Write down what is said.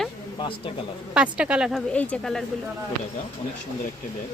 পাঁচটা কালার। পাঁচটা কালার হবে। এই যে কালারগুলো। টাকা, অনেক সুন্দর একটা ব্যাগ।